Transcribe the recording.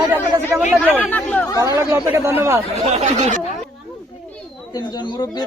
আপনার কাছে কেমন লাগলো? ভালো লাগলো, আপনাকে ধন্যবাদ। তিনজন মুরব্বী।